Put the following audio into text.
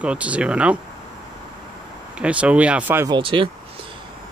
Go to 0 now. Okay, so we have 5 volts here.